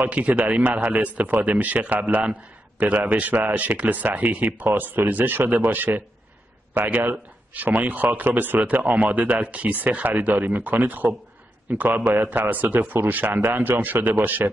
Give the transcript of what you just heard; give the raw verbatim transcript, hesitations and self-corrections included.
خاکی که در این مرحله استفاده می‌شه قبلا به روش و شکل صحیحی پاستوریزه شده باشه و اگر شما این خاک رو به صورت آماده در کیسه خریداری می‌کنید، خب این کار باید توسط فروشنده انجام شده باشه.